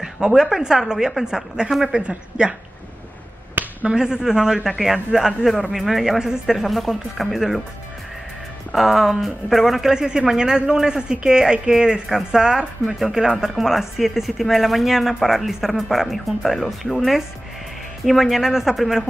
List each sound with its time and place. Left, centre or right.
0.0 s speech: centre
1.7 s speech: centre
2.0 s speech: centre
3.8 s speech: centre
8.7 s speech: centre